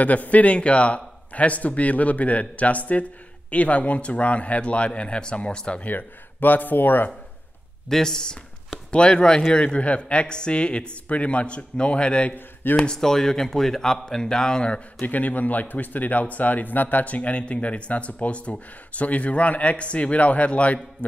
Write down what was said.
The fitting has to be a little bit adjusted if I want to run headlight and have some more stuff here. But for this plate right here, if you have XC, it's pretty much no headache. You install it, you can put it up and down, or you can even like twist it outside. It's not touching anything that it's not supposed to. So if you run XC without headlight,